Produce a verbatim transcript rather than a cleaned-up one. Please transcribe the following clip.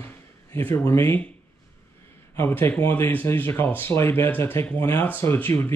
If it were me, I would take one of these. These are called sleigh beds. I take one out so that you would be